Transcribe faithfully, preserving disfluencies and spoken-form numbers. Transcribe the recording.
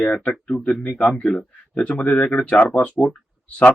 Attractive त्यांनी काम केलं. त्याच्यामध्ये त्याकडे चार पासपोर्ट, सात.